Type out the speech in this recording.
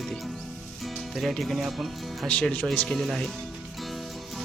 तर या ठिकाणी आपण हा शेड चॉईस केलेला आहे.